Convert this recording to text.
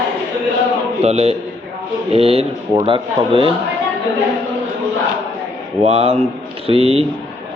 তাহলে এর প্রোডাক্ট হবে 1 3।